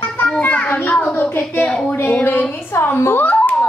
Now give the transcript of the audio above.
交番に届けてお礼を。お礼に3万。